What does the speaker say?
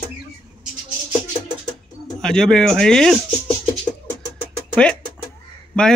आ जाओ बे। ओए।